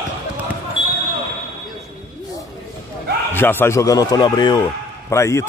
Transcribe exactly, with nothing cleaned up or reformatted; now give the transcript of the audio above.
Já sai jogando Antônio Abreu pra Ítalo.